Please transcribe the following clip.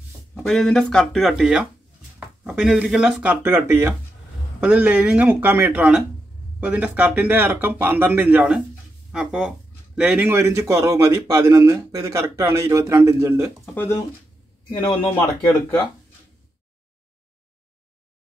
അപ്പോൾ ഇനി ഇതിന്റെ സ്കർട്ട് കട്ട് ചെയ്യാം. അപ്പോൾ ഇനി ഇതിലേക്കുള്ള സ്കർട്ട് കട്ട് ചെയ്യാം. അപ്പോൾ ഇതിൽ ലൈനിങ് 3/4 മീറ്ററാണ്. അപ്പോൾ ഇതിന്റെ സ്കർട്ടിന്റെ ഇറക്കം 12 ഇഞ്ചാണ്. അപ്പോൾ ലൈനിങ് 1 ഇഞ്ച് കുറവ് മതി, 11. അപ്പോൾ ഇത് കറക്റ്റാണ്, 22 ഇഞ്ചുണ്ട്. അപ്പോൾ ഇത് ഇങ്ങനെ ഒന്ന് മടക്കിയെടുക്കുക.